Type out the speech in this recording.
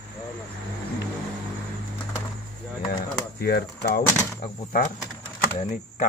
Ya, biar tahu aku putar. Ya, ini K.